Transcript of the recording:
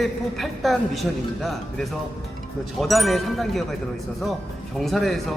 8단 미션입니다. 그래서 그 저단에 3단 기어가 들어있어서 경사로에서.